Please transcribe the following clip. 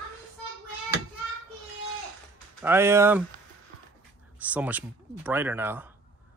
I am so much brighter now.